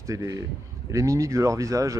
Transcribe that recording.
Et les mimiques de leur visage.